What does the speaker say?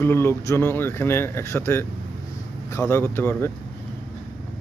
লোকজনও এখানে একসাথে খাওয়া দাওয়া করতে পারবে।